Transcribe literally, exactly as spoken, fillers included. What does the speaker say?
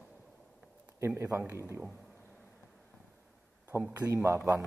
im Evangelium vom Klimawandel.